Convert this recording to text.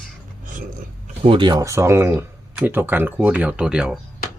คู่เดียว21มีตัวกันคู่เดียวตัวเดียว